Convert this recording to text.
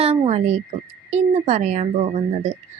അസ്സലാമു അലൈക്കും. ഇന്ന് പറയാൻ പോകുന്നത്